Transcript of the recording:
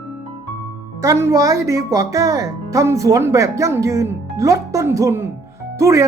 กันไว้ดีกว่าแก้ทำสวนแบบยั่งยืน ลดต้นทุน ทุเรียน